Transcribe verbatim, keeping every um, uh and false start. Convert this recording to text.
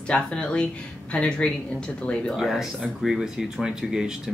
Definitely penetrating into the labial arteries. Yes, I agree with you. twenty-two gauge to